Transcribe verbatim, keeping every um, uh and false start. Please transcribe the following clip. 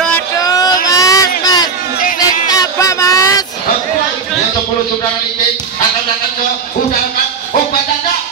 Aduh, Mas, Mas, sing tabah, Mas. Yang sepuluh saudara licin akan datang ke udah kan obat tanda.